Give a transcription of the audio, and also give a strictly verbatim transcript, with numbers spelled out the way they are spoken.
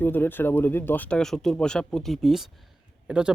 Rate সেটা বলে দিই, দশ টাকা সত্তর পয়সা প্রতি পিস। এটা হচ্ছে।